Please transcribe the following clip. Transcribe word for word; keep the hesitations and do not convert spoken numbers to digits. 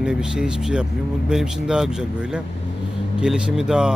Ne bir şey, hiçbir şey yapmıyor. Bu benim için daha güzel böyle. Gelişimi daha